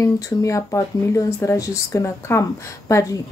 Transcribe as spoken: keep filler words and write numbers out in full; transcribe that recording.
To me about millions that are just gonna come, but.